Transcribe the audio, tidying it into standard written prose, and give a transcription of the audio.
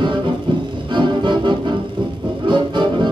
(no speech)